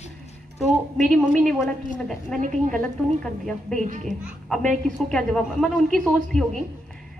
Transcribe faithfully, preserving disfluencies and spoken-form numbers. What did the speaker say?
तो मेरी मम्मी ने बोला कि मैंने कहीं गलत तो नहीं कर दिया भेज के, अब मैं किसको क्या जवाब, मतलब उनकी सोच थी होगी।